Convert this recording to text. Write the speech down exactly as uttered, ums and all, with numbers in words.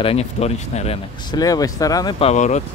Стороне вторичный рынок. С левой стороны поворот.